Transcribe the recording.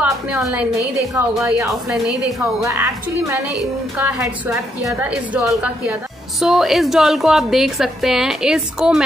आपने ऑनलाइन नहीं देखा होगा या ऑफलाइन नहीं देखा होगा। एक्चुअली मैंने इनका हेड स्वैप किया था, इस डॉल का किया था। सो इस डॉल को आप देख सकते हैं, इसको।